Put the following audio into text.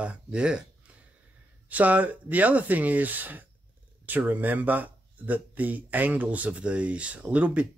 Yeah. So the other thing is to remember that the angles of these a little bit